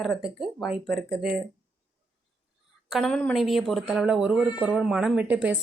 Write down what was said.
வர்றதுக்கு வாய்ப்பு இருக்குது. கணவன் மனைவியை பொறுத்தளவில் ஒருவருக்கொருவர் மனம் விட்டு பேச.